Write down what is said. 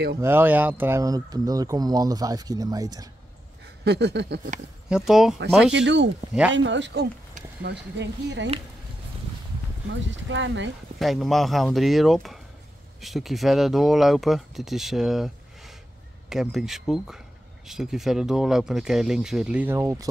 Wel ja, dan komen we aan de 5 kilometer. Ja toch? Wat is dat je doel? Ja. Nee Moos, kom. Moos die denkt hierheen. Moos is er klaar mee. Kijk, normaal gaan we er hier op. Een stukje verder doorlopen. Dit is Camping Spook. Een stukje verder doorlopen en dan kun je links weer het Lindenholt.